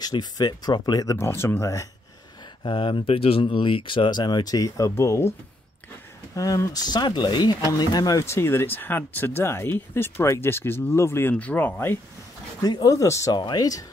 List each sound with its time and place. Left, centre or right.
0.0 s speech: left
1.1 s speech: left
2.6 s speech: left
4.9 s speech: left
6.3 s speech: left
8.3 s speech: left
11.3 s speech: left
12.6 s speech: left
13.3 s speech: left